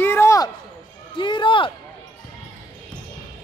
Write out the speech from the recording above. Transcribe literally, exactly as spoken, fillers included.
Get up! Get up!